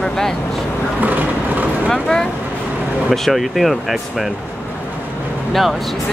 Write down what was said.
Revenge. Remember? Michelle, you're thinking of X-Men. No, she's